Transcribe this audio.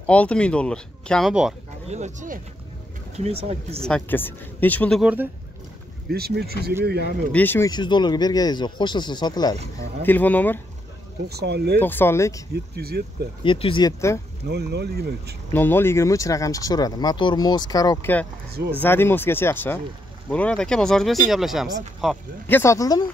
6000 dollar. Kami bor. Yilichi? 2008. 8. Necha pulda ko'rdi? 5300 ga berganim yo'q. 5300 dollarga berganingiz yo'q. Qo'shilsa sotiladi. Telefon nomer? 90lik 90lik 707 707 0023. 0023 raqam chiqishaveradi. Motor, мост, коробка, Zo'r. Задний мост gacha yaxshi. Bo'laveradi aka, bozor bersin, gaplashamiz. Xo'p. Aka, sotildimi?